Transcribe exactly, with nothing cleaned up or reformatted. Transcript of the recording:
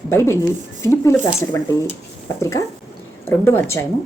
Bible ఫిలిప్పీలకు రాసినటువంటి పత్రిక రెండవ అధ్యాయము.